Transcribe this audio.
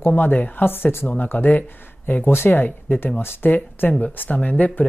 こまで8節の中で5試合出てまして、全部スタメンでプレ